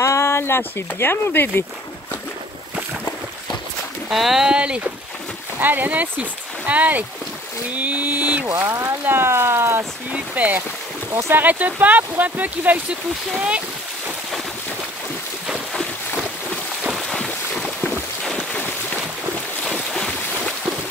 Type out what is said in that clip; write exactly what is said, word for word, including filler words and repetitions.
Voilà, c'est bien mon bébé. Allez, allez, on insiste. Allez. Oui, voilà, super. On s'arrête pas pour un peu qu'il veuille se coucher.